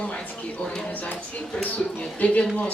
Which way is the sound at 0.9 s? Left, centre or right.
Left.